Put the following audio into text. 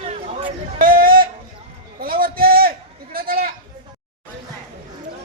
चला वरती, तिकडे चला.